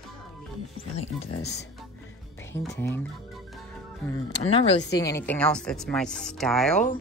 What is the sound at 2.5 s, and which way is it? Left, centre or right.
Speech, centre.